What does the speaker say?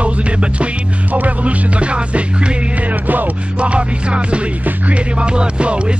And in between, all revolutions are constant, creating an inner glow. My heart beats constantly, creating my blood flow. Is